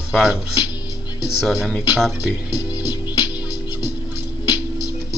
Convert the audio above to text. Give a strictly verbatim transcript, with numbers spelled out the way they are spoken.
Files. So let me copy.